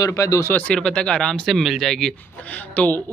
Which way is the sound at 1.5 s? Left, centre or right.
Centre.